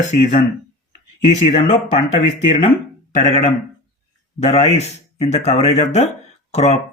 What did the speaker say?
Season. ఈ సీజన్లో పంట విస్తీర్ణం పెరగడం. The rise in the coverage of the crop.